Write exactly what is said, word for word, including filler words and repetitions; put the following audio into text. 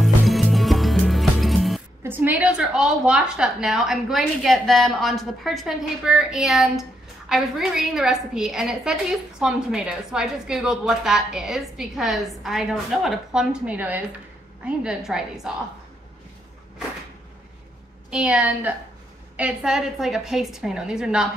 The tomatoes are all washed up now. I'm going to get them onto the parchment paper, and I was rereading the recipe and it said to use plum tomatoes. So I just Googled what that is because I don't know what a plum tomato is. I need to dry these off. And it said it's like a paste tomato, and these are not